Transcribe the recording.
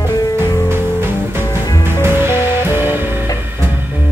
(no speech)